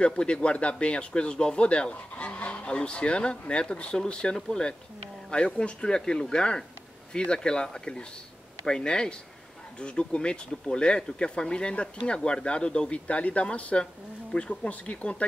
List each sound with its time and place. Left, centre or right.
0.0 s speech: left